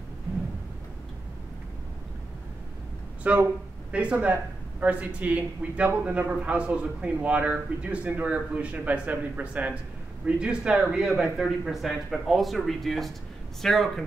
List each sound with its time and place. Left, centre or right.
3.3 s a man's voice: right; by 14.0 s centre